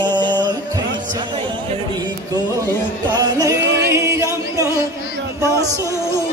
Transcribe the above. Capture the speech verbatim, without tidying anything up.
खैचडीको तलै राम्रो बसो।